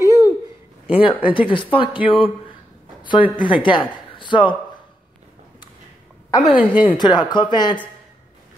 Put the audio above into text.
You, and take this fuck you, so things like that. So I'm going to continue to the hardcore fans.